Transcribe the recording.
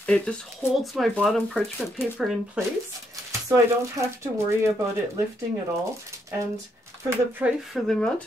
It just holds my bottom parchment paper in place, so I don't have to worry about it lifting at all. And for the price, for the amount